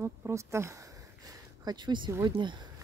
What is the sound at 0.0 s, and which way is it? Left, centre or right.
Speech, centre.